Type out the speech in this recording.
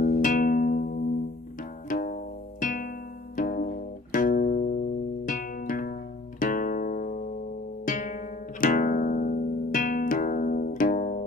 (no speech)